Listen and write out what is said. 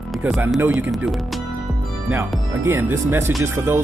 because I know you can do it. Now, again, this message is for those